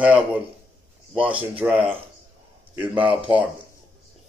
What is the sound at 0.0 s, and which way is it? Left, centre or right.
Speech, centre.